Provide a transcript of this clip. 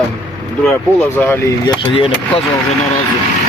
Друге поле взагалі, я ще його не показував вже наразу.